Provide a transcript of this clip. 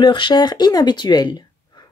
Couleur chair inhabituelle.